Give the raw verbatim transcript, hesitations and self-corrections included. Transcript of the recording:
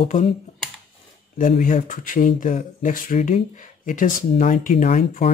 Open. Then we have to change the next reading. It is ninety-nine point.